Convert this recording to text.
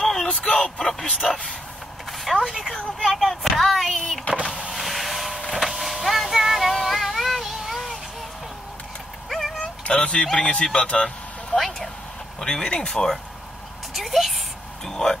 On, let's go. Put up your stuff. I want to go back outside. I don't see you putting your seatbelt on. I'm going to. What are you waiting for? To do this. Do what?